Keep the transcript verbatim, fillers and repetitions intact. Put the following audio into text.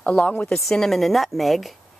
along with the cinnamon and nutmeg.